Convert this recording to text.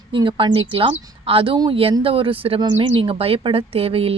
நீங்கள் பண்ணிக்கலாம். அதுவும் எந்த ஒரு சிரமமே நீங்கள் பயப்பட தேவையில்லை.